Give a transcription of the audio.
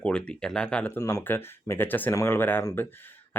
Quality. എല്ലാ കാലത്തും നമുക്ക് മികച്ച സിനിമകൾ വരാറുണ്ട്.